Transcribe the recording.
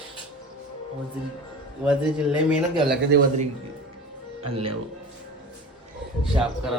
वजरीची लय मेहनत घ्यावी लागते ते वजरी आणल्यावर शाप करा.